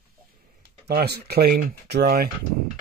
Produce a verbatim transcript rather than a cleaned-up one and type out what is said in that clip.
Nice, clean, dry.